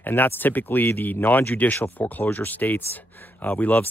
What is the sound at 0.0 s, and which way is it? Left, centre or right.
Speech, left.